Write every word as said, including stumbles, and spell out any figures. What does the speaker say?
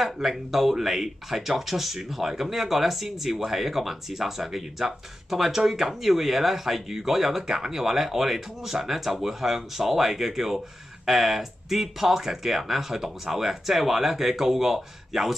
令到你係作出損害，咁呢一個咧先至會係一個民事索償嘅原則。同埋最緊要嘅嘢咧係，如果有得揀嘅話咧，我哋通常咧就會向所謂嘅叫誒、呃 deep pocket 嘅人咧去動手嘅，即係話咧佢告個有。